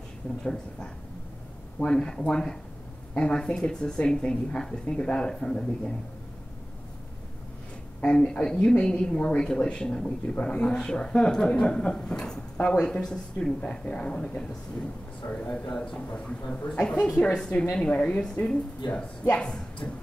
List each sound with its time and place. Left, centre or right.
0.4 s speech: centre
8.0 s speech: centre
15.2 s speech: left
15.7 s speech: centre